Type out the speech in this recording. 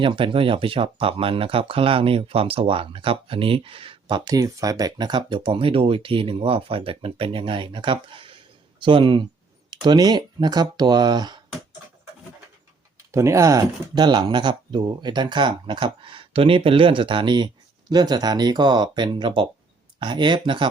จำเป็นก็อย่าไปชอบปรับมันนะครับ ข้างล่างนี่ความสว่างนะครับ อันนี้ปรับที่ flyback นะครับ เดี๋ยวผมให้ดูอีกทีหนึ่งว่า flyback มันเป็นยังไงนะครับ ส่วนตัวนี้นะครับตัวนี้ด้านหลังนะครับ ดูไอ้ด้านข้างนะครับ ตัวนี้เป็นเลื่อนสถานี เลื่อนสถานีก็เป็นระบบ RF นะครับ